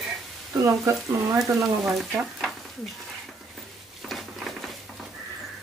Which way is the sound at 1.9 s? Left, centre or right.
Centre.